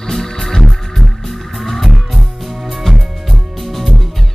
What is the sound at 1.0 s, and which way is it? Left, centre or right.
Music, centre.